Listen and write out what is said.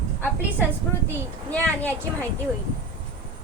आपली संस्कृती, ज्ञान याची माहिती होईल.